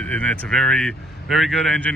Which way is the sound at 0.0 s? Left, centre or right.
Centre.